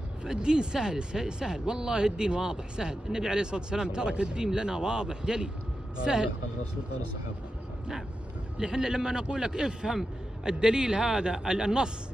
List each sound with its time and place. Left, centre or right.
0.2 s speech: right
8.5 s speech: right
11.0 s speech: centre
11.2 s speech: right